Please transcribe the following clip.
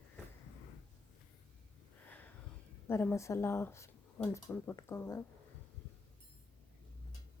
Garam masala 1 spoon போட்டுக்கோங்க.